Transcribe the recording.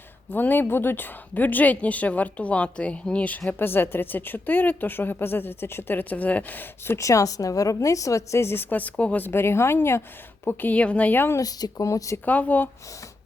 Вони будуть бюджетніше вартувати, ніж ГПЗ-34, то що ГПЗ-34 — це вже сучасне виробництво, це зі складського зберігання, поки є в наявності, кому цікаво.